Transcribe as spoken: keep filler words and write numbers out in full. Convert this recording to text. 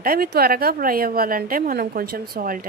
అవి త్వరగా ఫ్రై అవ్వాలంటే మనం కొంచెం సాల్ట్.